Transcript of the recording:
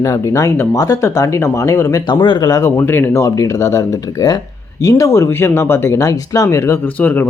என்ன அப்படின்னா, இந்த மதத்தை தாண்டி நம்ம அனைவருமே தமிழர்களாக ஒன்றிணைணும் அப்படின்றதா தான் இருந்துட்டு இருக்கு. இந்த ஒரு விஷயம் தான் பார்த்தீங்கன்னா இஸ்லாமியர்கள் கிறிஸ்துவர்கள்.